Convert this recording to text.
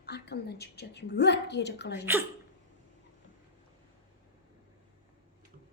Arkamdan çıkacak şimdi. Rök diyecek kalacak.